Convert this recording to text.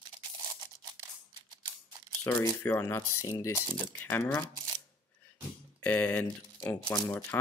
Sorry if you are not seeing this in the camera. And oh, one more time.